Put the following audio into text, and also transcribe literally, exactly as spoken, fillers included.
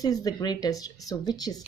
Is the greatest, so which is